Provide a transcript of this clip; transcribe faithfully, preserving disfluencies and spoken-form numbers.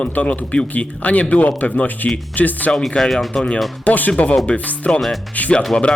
Lotu piłki, a nie było pewności, czy strzał Michaila Antonio poszybowałby w stronę światła bramki.